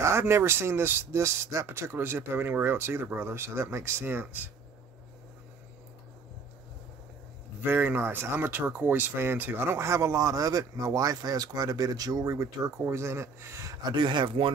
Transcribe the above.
I've never seen that particular Zippo anywhere else either, brother, so that makes sense. Very nice. I'm a turquoise fan too. I don't have a lot of it. My wife has quite a bit of jewelry with turquoise in it. I do have one.